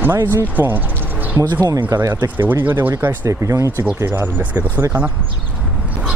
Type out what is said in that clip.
毎時1本門司方面からやってきて折尾で折り返していく415系があるんですけど、それかな。